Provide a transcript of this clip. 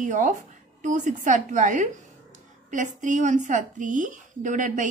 Of 2 6 are 12 plus 3 1 are 3 divided by.